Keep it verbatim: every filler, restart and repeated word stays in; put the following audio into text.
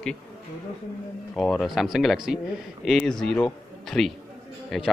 की और Samsung Galaxy A zero three.